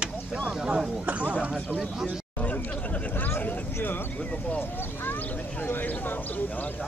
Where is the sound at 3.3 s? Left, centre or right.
Left.